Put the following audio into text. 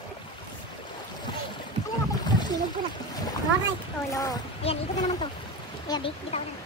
Ano natin? Hinog ko na. Alright. Oh no. Ayan, ikot na naman to. Ayan, bitaw na.